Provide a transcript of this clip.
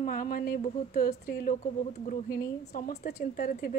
ମା' ମାନେ, ବହୁତ ସ୍ତ୍ରୀ ଲୋକ, ବହୁତ ଗୃହିଣୀ ସମସ୍ତେ ଚିନ୍ତାରେ ଥିବେ।